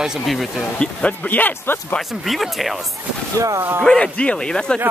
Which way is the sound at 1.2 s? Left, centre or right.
Left.